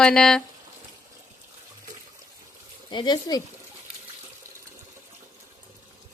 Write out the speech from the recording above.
હે જસવી?